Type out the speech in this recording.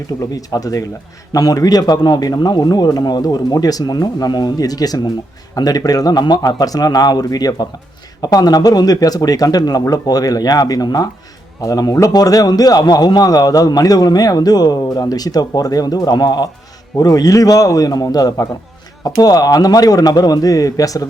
யூடியூப்பில் போய் பார்த்ததே இல்லை. நம்ம ஒரு வீடியோ பார்க்கணும் அப்படின்னம்னா ஒன்று ஒரு நம்ம வந்து ஒரு மோட்டிவேஷன் பண்ணணும், நம்ம வந்து எஜுகேஷன் பண்ணணும். அந்த அடிப்படையில் தான் நம்ம பர்சனலாக நான் ஒரு வீடியோ பார்ப்பேன். அப்போ அந்த நபர் வந்து பேசக்கூடிய கண்டென்ட் நம்ம உள்ளே போகவே இல்லை. ஏன் அப்படின்னம்னா அதை நம்ம உள்ளே போகிறதே வந்து அதாவது மனித குலமே வந்து ஒரு அந்த விஷயத்தை போகிறதே வந்து ஒரு இழிவாக நம்ம வந்து அதை பார்க்குறோம். அப்போது அந்த மாதிரி ஒரு நபரை வந்து பேசுகிறது.